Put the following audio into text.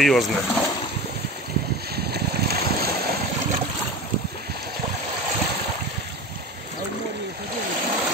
Серйозне.